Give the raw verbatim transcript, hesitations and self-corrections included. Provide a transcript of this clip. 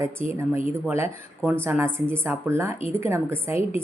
அரைச்சி நம்ம இது போல் கோன் சானா செஞ்சு சாப்பிட்லாம். இதுக்கு நமக்கு சைட் டிஷ்.